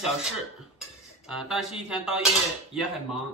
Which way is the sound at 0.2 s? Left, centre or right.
Centre.